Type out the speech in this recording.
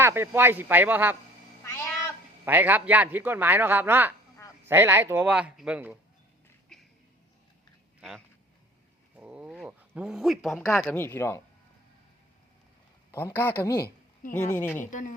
ไปปล่อยสิไปบ่ครับ ไปครับ ไปครับย่านผิดกฎหมายเนาะครับเนาะใส่หลายตัวบ่เบิ่งดูอ่ะโอ้อุ้ยปอมกล้าก็มีพี่น้องปอมกล้าก็มี นี่ อีกตัวหนึ่ง